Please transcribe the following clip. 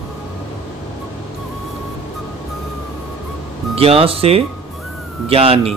ज्ञ से ज्ञानी।